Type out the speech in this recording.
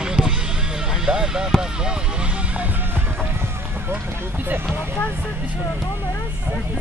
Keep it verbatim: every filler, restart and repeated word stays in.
Да, да, да, да.